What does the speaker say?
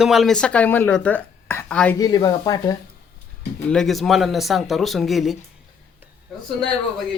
तुम्हाला मी सकाळी म्हणलं होतं, आई गेली बघा पाठ, लगेच मला न सांगता रुसून गेली. रुसून नाही बाबा.